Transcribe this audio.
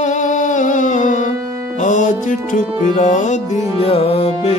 आज ठुकरा दिया।